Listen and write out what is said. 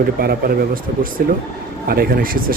পারাপারের ব্যবস্থা করছিল। আর এখানে।